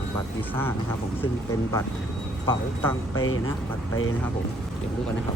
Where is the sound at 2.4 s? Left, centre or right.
Centre.